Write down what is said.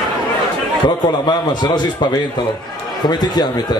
Però con la mamma, se no si spaventano. Come ti chiami te?